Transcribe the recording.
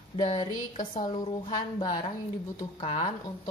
Dari keseluruhan barang yang dibutuhkan untuk